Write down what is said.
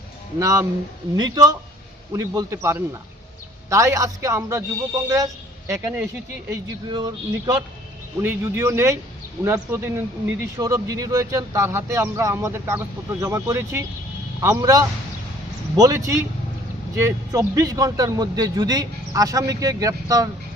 না মৃত উনি বলতে পারেন না। তাই আজকে আমরা যুব কংগ্রেস এখানে এসেছি এইচডিপিওর নিকট। উনি যদিও নেই, উনার প্রতিনিধি সৌরভ যিনি রয়েছেন তার হাতে আমরা আমাদের কাগজপত্র জমা করেছি। আমরা বলেছি যে 24 ঘন্টার মধ্যে যদি আসামিকে গ্রেপ্তার